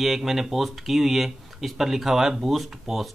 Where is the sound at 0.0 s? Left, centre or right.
Centre.